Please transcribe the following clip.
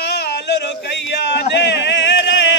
رقیہ دے رہے